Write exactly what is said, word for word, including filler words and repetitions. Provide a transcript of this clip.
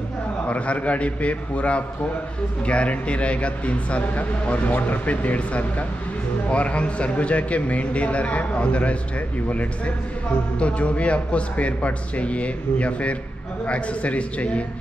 और हर गाड़ी पे पूरा आपको गारंटी रहेगा तीन साल का और मोटर पे डेढ़ साल का। और हम सरगुजा के मेन डीलर है, ऑथराइज्ड है यूवोलेट से। तो जो भी आपको स्पेयर पार्ट्स चाहिए या फिर एक्सेसरीज चाहिए।